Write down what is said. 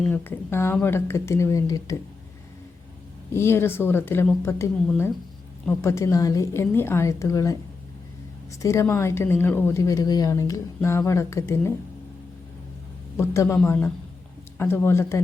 നിങ്ങൾക്ക് നാവടക്കത്തിന് വേണ്ടിയിട്ട് ഈ ഒരു സൂറത്തിലെ 33, 34 എന്നീ ആയത്തുകളെ സ്ഥിരമായിട്ട് നിങ്ങൾ ഓതി വരികയാണെങ്കിൽ നാവടക്കത്തിന് ഉത്തമമാണ്. അതുപോലെ തന്നെ.